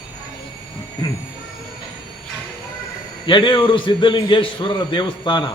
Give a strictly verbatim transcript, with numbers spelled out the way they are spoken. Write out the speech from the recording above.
ಯಡಿಯೂರು ಸಿದ್ಧಲಿಂಗೇಶ್ವರರ ದೇವಸ್ಥಾನ.